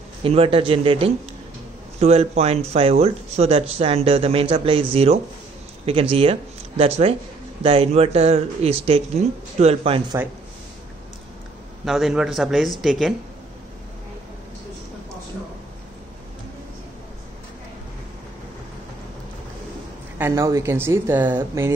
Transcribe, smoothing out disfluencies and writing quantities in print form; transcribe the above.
Inverter generating 12.5 volt, so that's, and the main supply is 0. We can see here, that's why the inverter is taking 12.5. Now the inverter supply is taken. And now we can see the main